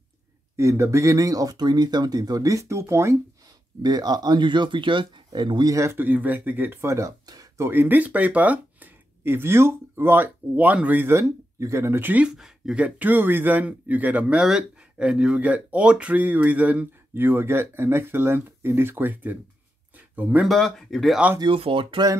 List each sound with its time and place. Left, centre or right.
0.6 s speech: right
3.8 s speech: right
5.7 s a man's voice: right
5.9 s speech: right
12.3 s speech: centre
12.8 s speech: right
20.4 s speech: centre
21.4 s speech: right